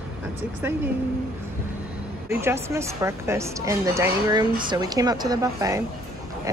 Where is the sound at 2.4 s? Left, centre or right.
Centre.